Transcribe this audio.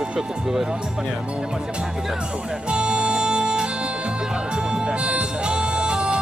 Что тут говорить? Не, ну, это так.